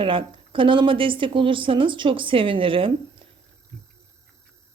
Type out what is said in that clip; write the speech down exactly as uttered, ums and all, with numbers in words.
Kanalıma destek olursanız çok sevinirim.